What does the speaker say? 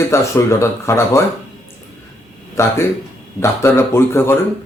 তার শরীর হঠাৎ খারাপ হয়, তাকে ডাক্তাররা পরীক্ষা করেন।